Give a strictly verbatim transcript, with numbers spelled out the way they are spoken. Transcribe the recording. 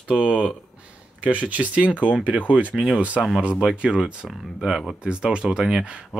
Что, конечно, частенько он переходит в меню, сам разблокируется. Да, вот из-за того, что вот они.